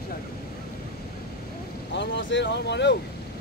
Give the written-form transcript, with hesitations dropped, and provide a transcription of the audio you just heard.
آرمان سیر آرمانو.